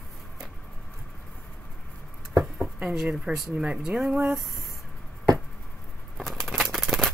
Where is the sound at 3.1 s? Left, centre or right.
Centre.